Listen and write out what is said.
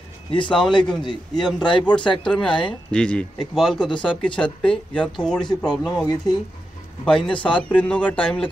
जी अस्सलाम वालेकुम जी, ये हम dry port sector में आए हैं। जी जी। इकबाल कदू साहब की छत पे। यहाँ थोड़ी सी प्रॉब्लम हो गई थी, भाई ने 7 परिंदों का टाइम।